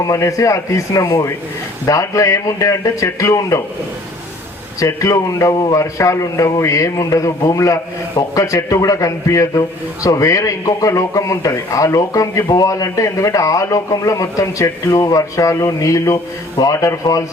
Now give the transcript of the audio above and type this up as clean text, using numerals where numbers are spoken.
అనేసి ఆ తీసిన మూవీ. దాంట్లో ఏముంటాయంటే చెట్లు ఉండవు, వర్షాలు ఉండవు, ఏముండదు, భూమిలో ఒక్క చెట్టు కూడా కనిపించదు. సో వేరే ఇంకొక లోకం ఉంటుంది. ఆ లోకంకి పోవాలంటే, ఎందుకంటే ఆ లోకంలో మొత్తం చెట్లు, వర్షాలు, నీళ్ళు, వాటర్ ఫాల్స్.